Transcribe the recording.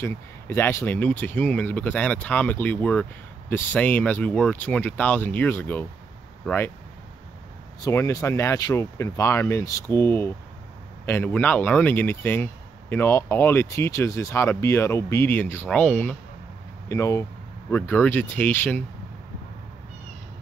Is actually new to humans because anatomically we're the same as we were 200,000 years ago, right? So we're in this unnatural environment in school, and we're not learning anything. You know, all it teaches is how to be an obedient drone, you know, regurgitation.